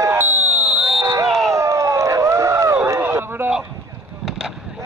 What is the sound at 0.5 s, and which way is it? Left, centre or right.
Fire alarm, centre.